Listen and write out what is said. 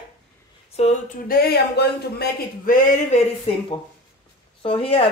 So today I'm going to make it very, very simple. So here.